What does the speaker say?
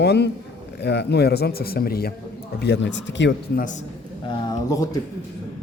Ну і разом це все мрія. Об'єднується. Такий от у нас логотип.